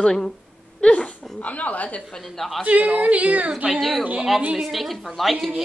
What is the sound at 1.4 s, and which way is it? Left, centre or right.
Speech, left.